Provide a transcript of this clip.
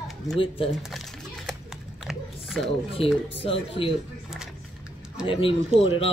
With the, so cute, so cute. I haven't even pulled it off.